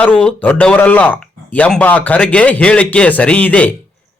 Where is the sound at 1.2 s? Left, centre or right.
Left.